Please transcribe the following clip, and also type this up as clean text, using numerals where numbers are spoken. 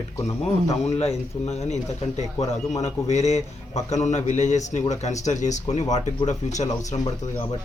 పెట్టుకున్నాము. టౌన్లో ఎంత ఉన్నా కానీ ఇంతకంటే ఎక్కువ రాదు. మనకు వేరే పక్కనున్న విలేజెస్ని కూడా కన్సిడర్ చేసుకొని వాటికి కూడా ఫ్యూచర్లో అవసరం పడుతుంది కాబట్టి.